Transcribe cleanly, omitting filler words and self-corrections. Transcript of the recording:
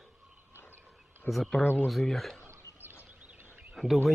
Запаровозив як. Довго.